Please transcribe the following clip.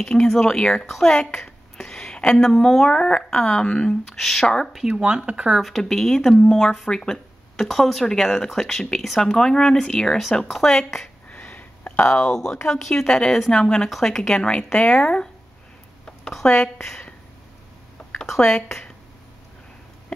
Making his little ear click. And the more sharp you want a curve to be, the more frequent, the closer together the click should be. So I'm going around his ear, so click. Oh, look how cute that is. Now I'm going to click again right there. Click, click.